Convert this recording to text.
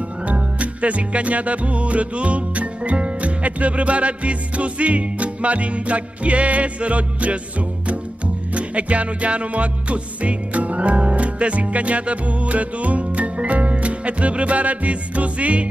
Te sei cagnata pure tu e te prepara di sto sì, ma dinta chiesa do Gesù. E piano piano mo così, te sei cagnata pure tu e te prepara di sto sì.